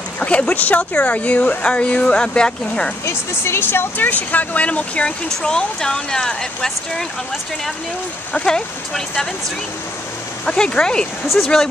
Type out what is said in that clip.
Okay, which shelter are you backing here? It's the city shelter, Chicago Animal Care and Control, down at Western, on Western Avenue. Okay. 27th Street. Okay, great. This is really